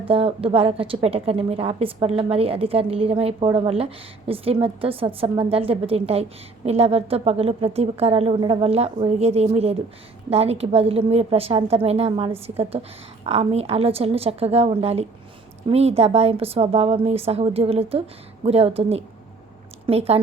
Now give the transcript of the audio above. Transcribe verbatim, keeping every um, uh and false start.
దుబారా ఖర్చు పెట్టకండి. మీరు ఆఫీస్ పనుల్లో మరీ అధిక నిలీనమైపోవడం వల్ల మీ శ్రీమతితో సత్సంబంధాలు దెబ్బతింటాయి. మీ లవర్తో పగలు ప్రతీకారాలు ఉండడం వల్ల ఒరిగేది ఏమీ లేదు. దానికి బదులు మీరు ప్రశాంతమైన మానసికతో మీ ఆలోచనలు చక్కగా ఉండాలి. మీ దబాయింపు స్వభావం మీ సహోద్యోగులతో గురి అవుతుంది. మీకు.